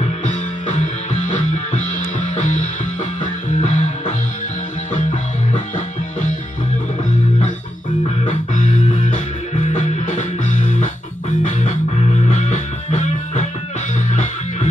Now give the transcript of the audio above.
(no speech)